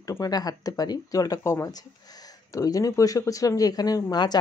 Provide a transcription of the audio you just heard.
টোপনাটা হাঁটতে পারি, জলটা কম আছে। তো ওই জন্যই পরিষ্কার করছিলাম যে এখানে মাছ।